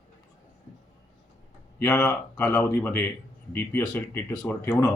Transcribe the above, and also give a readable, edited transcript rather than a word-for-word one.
या कालावधीमध्ये DP असेल स्टेटसवर ठेवणं.